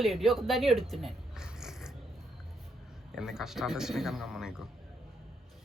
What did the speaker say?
లేడు, ఒకదాన్ని ఎడుతున్నాను. ఎన్ని కష్టాలు వచ్చినాయి కనుకమ్మ నీకు.